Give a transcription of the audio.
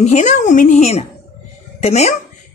هنا ومن هنا، تمام.